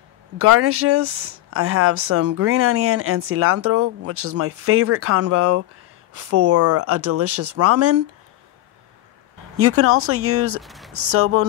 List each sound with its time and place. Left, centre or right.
0.4 s speech: right
9.6 s speech: right
10.6 s speech: centre
11.0 s speech: right